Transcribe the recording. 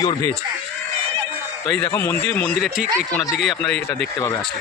Pure veg. তো এই দেখো মন্দিরের ঠিক এই কোনার দিকেই আপনারা এটা দেখতে পাবে আসলে।